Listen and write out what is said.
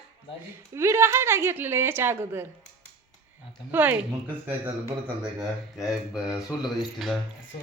Video आहे ना घेतलेला याच्या अगोदर? होय. मग कसं काय चाललं? बरं चाललंय का? काय सोडलं का एसटीला?